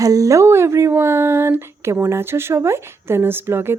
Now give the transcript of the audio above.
Hello everyone, কেমন আছো সবাই? তনুজ ব্লগে।